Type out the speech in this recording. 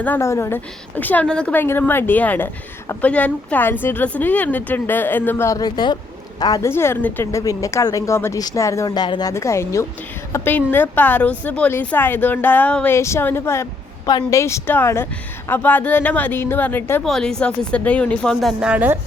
അവനോട്. പക്ഷെ അവനതൊക്കെ ഭയങ്കര മടിയാണ്. അപ്പോൾ ഞാൻ ഫാൻസി ഡ്രസ്സിന് ചേർന്നിട്ടുണ്ട് എന്നും പറഞ്ഞിട്ട് അത് ചേർന്നിട്ടുണ്ട്. പിന്നെ കളറിങ് കോമ്പറ്റീഷനായിരുന്നു ഉണ്ടായിരുന്നത്, അത് കഴിഞ്ഞു. അപ്പോൾ ഇന്ന് പാറൂസ് പോലീസ് ആയതുകൊണ്ട് ആ വേഷം അവന് പണ്ടേ ഇഷ്ടമാണ്. അപ്പോൾ അത് തന്നെ മതി എന്ന് പറഞ്ഞിട്ട് പോലീസ് ഓഫീസറുടെ യൂണിഫോം തന്നെയാണ്.